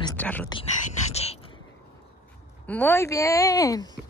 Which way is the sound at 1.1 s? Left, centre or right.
Left.